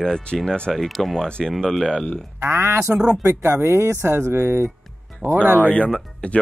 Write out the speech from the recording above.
Chinas ahí como haciéndole al... Ah, son rompecabezas, güey. Órale. No, yo